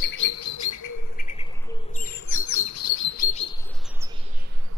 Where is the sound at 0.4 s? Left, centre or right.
Left.